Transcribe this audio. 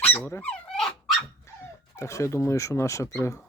Догори. Так що я думаю, що наша